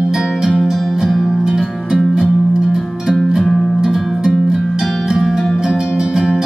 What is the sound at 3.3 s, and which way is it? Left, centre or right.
Music, centre.